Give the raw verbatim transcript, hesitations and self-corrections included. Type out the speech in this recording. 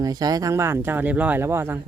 ใช้ทางบ้านเจ้าเรียบร้อยแล้วบ่ทาง